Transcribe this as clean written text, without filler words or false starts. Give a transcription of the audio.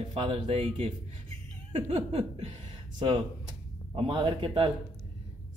Father's Day gift. So, vamos a ver qué tal.